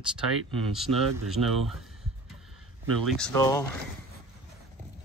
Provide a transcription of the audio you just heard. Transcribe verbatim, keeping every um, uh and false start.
It's tight and snug. There's no, no leaks at all.